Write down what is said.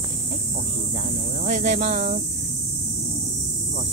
はい、お膝の上、おはようございます。